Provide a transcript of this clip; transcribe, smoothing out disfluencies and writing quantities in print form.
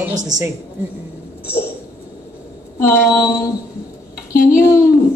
Almost the same. Can you